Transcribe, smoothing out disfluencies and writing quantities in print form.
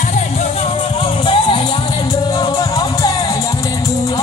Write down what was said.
Sayang den. Sayang den.